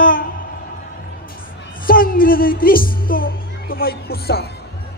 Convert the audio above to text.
Sangre de Cristo tomaykusaq.